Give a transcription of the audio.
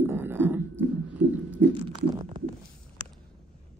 Going on.